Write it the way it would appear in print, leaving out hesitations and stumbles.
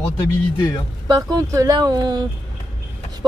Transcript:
Rentabilité, hein. Par contre, là, je